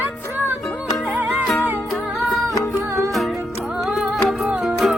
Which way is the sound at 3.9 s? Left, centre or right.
Centre.